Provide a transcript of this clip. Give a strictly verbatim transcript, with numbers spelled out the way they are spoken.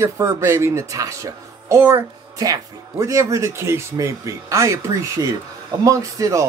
Your fur baby, Natasha, or Taffy, whatever the case may be. I appreciate it. Amongst it all.